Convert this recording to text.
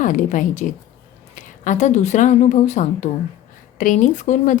आले पाहिजेत. आता दुसरा अनुभव सांगतो. ट्रेनिंग स्कूलमध्ये.